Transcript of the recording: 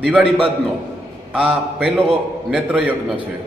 દિવાળી બાદનો આ પહેલો નેત્રયજ્ઞ છે.